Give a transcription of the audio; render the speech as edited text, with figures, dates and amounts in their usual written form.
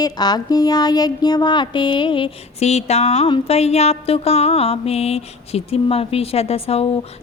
ఆజ్ఞయా యజ్ఞవాటే సీతాం త్వయ్యాప్తు కామే క్షితిమవిశదసౌ.